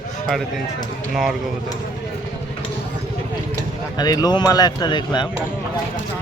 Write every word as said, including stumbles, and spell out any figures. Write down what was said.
সাড়ে তিনশো নর কবুতর। আর এই লোমালা একটা দেখলাম।